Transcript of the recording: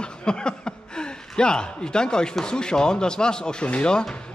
Ja, ich danke euch fürs Zuschauen. Das war's auch schon wieder.